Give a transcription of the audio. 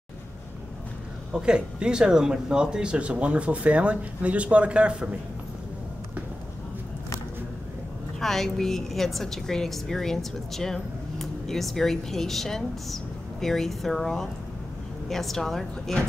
Okay, these are the McNultys. It's a wonderful family, and they just bought a car for me. Hi, we had such a great experience with Jim. He was very patient, very thorough. He asked all our